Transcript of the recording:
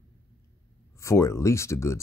For at least a good